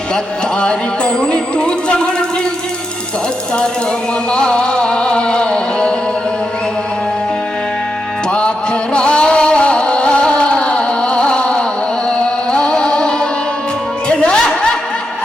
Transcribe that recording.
गद्दारी करुणी तूच म्हणती गद्दार मला पाखरा. ए.